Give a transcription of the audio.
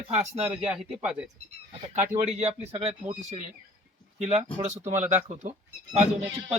असणारं जे आहे ते पाजायचं. आता काठीवाडी जी आपली सगळ्यात मोठी शेळी आहे, तिला थोडंसं तुम्हाला दाखवतो पाजवण्याची पद्धत.